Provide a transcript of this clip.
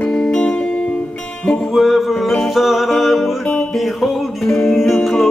Whoever thought I would be holding you close?